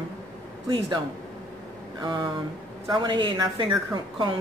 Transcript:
Please don't. So I went ahead and I finger combed.